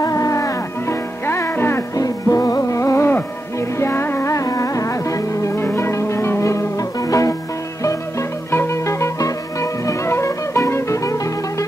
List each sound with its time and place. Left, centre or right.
0.0 s music: left
1.2 s music: left
2.0 s music: left
6.8 s music: left